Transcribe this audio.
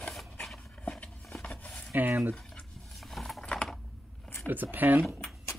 And it's a pen.